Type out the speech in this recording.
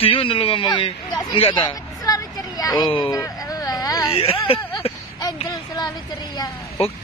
Ngono lu ngomongnya. Enggak sedih, Enggak ta? Aku selalu ceria. Oh. Iya. Angel selalu ceria. Oh.